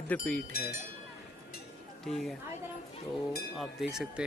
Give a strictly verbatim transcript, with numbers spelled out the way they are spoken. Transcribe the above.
सिद्धपीठ है, ठीक है। तो आप देख सकते हैं।